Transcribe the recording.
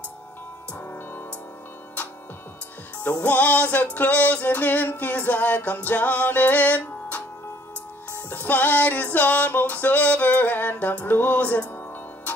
The walls are closing in, feels like I'm drowning. The fight is almost over and I'm losing.